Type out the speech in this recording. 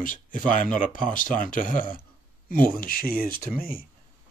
If I am not a pastime to her more than she is to me?